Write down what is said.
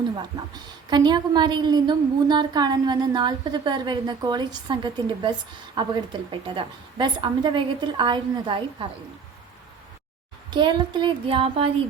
മരണം. കന്യാകുമാരിയിൽ നിന്നും മൂന്നാർ കാണാൻ വന്ന 40 പേർ വരുന്ന കോളേജ് സംഘത്തിന്റെ ബസ് അപകടത്തിൽപ്പെട്ടത്. ബസ് അമിത വേഗത്തിൽ ആയിരുന്നതായി പറയുന്നു. കേരളത്തിലെ വ്യാപാരി